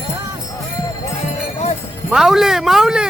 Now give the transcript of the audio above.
माऊली माऊली.